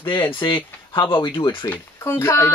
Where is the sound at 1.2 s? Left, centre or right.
Left.